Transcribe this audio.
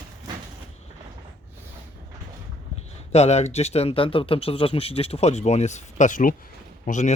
Tak, ale jak gdzieś to ten przedłużacz musi gdzieś tu wchodzić, bo on jest w peszlu. Może nie.